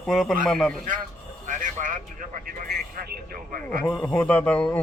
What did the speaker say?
पोरं पण म्हणणार. अरे बाळा, तुझ्या पाठीमागे एकनाथ शिंदे उभा आहे. हो हो दादा.